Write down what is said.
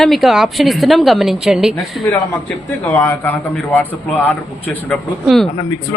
మీకు ఆప్షన్ ఇస్తున్నాం, గమనించండి. నెక్స్ట్ మీరు అలా మాకు చెప్తే కనుక మీరు వాట్సాప్ లో ఆర్డర్ బుక్ చేసేటప్పుడు అన్న మిక్స్ లో.